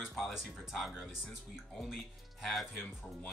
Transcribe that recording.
Policy for Todd Gurley, since we only have him for one.